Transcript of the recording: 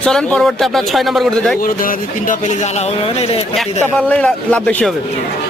চলেন পরবর্তী আপনার 6 নম্বর করতে যাই। গরু দেখা যাচ্ছে তিনটা পেলে জ্বালা হবে না, এটা একটা পারলেই লাভ বেশি হবে।